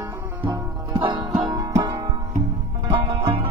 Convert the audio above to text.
(no speech)